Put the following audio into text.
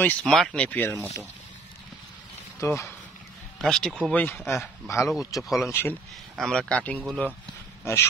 Smart নেপিয়ারের মতো। তো ঘাসটি খুবই ভালো, উচ্চ ফলনশীল। আমরা কাটিংগুলো।